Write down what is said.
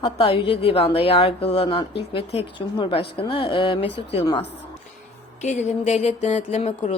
Hatta Yüce Divan'da yargılanan ilk ve tek Cumhurbaşkanı Mesut Yılmaz. Gelelim Devlet Denetleme Kurulu.